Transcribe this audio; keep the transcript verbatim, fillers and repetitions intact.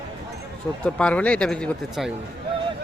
সত্তর পার হলে এটা বিক্রি করতে চাই উনি।